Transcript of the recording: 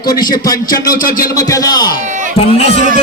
1995चा जन्म त्याचा. 50 रुपये.